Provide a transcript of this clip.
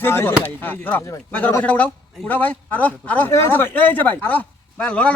এই যে ভাই, হ্যাঁ, ধরো ভাই, ধরো, পয়সাটা উড়াও, উড়াও ভাই, আরো আরো। এই যে ভাই, এই যে ভাই। আরো ভাই, লড়া।